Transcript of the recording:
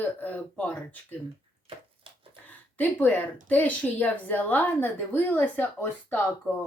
Парочки. Тепер те, що я взяла, надивилася ось так.